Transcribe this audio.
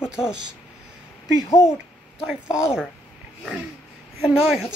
With us. Behold, thy father and I have.